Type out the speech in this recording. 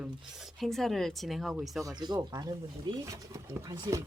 행사를 진행하고 있어가지고 많은 분들이 관심.